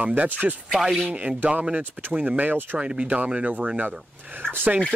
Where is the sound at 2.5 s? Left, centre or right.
Right.